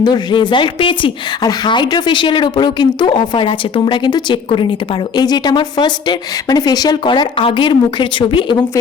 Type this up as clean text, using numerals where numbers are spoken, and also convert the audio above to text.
Result পেয়েছি। আর হাইড্রোফেশিয়ালের ওপরেও কিন্তু অফার আছে, তোমরা কিন্তু চেক করে নিতে পারো। এই যে এটা আমার ফার্স্টের মানে ফেসিয়াল করার আগের মুখের ছবি এবং।